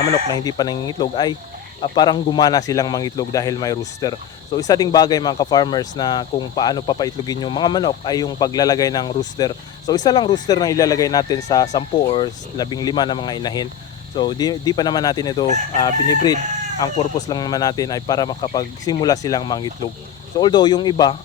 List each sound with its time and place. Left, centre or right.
0.1 s speech: centre